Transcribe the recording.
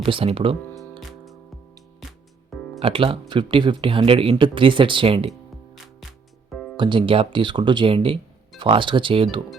చూపిస్తాను ఇప్పుడు. అట్లా 50 50 100 ఇంటూ 3 సెట్స్ చేయండి. కొంచెం గ్యాప్ తీసుకుంటూ చేయండి, ఫాస్ట్గా చేయొద్దు.